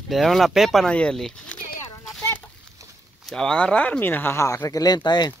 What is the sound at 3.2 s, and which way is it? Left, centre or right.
Speech, centre.